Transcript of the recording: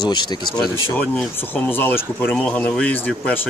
Озвучити якісь Давайте прізвища. Сьогодні в сухому залишку перемога на виїзді. Перша.